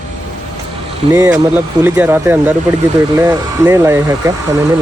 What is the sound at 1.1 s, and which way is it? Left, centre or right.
Speech, centre.